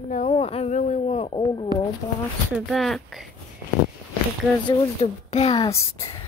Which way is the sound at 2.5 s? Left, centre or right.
Centre.